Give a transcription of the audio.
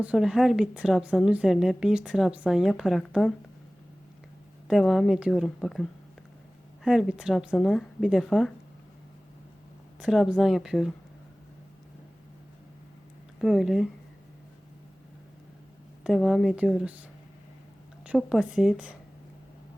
Sonra her bir trabzan üzerine bir trabzan yaparaktan devam ediyorum. Bakın, her bir trabzana bir defa trabzan yapıyorum. Böyle devam ediyoruz. Çok basit.